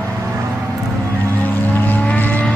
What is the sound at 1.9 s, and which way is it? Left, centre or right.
Vehicle, left.